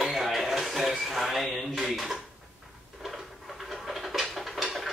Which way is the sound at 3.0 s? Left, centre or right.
Centre.